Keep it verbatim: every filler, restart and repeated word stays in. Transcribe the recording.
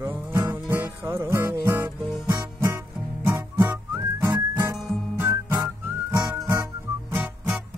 خرابات.